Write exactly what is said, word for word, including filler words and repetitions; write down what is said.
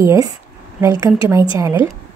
Yes, welcome to my channel.